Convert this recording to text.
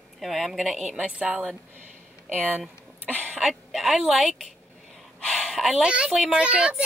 Anyway, I'm going to eat my salad, and I like flea markets.